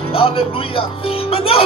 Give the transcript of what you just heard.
Aleluia. Aleluia.